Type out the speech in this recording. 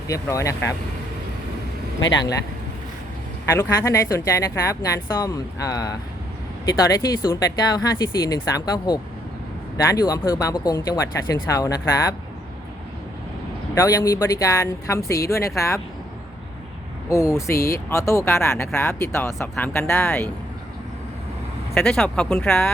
เรียบร้อยนะครับ ไม่ดังแล้ว หากลูกค้าท่านใดสนใจนะครับ งานซ่อม ติดต่อได้ที่ 0895441396 ร้านอยู่อำเภอบางปะกงจังหวัดฉะเชิงเทรานะครับ เรายังมีบริการทำสีด้วยนะครับ อู่สีออโต้การาดนะครับ ติดต่อสอบถามกันได้ เซนเตอร์ช็อปขอบคุณครับ